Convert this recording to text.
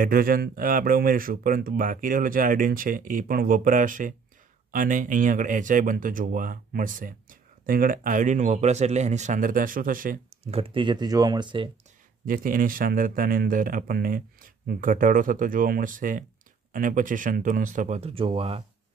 Hydrogen આપણે ઉમેરીશું, પરંતુ બાકી રહેલો જે આયોડિન છે એ પણ વપરાશે અને અહીંયા આગળ HI બનતો જોવા મળશે. તો અહીં આગળ આયોડિન વપરાશે એટલે એની સાંદ્રતા શું થશે? ઘટતી જતી જોવા મળશે, જેથી એની સાંદ્રતાની અંદર આપણને ઘટાડો થતો જોવા મળશે અને પછી સંતુલન સ્થપાતું જોવા.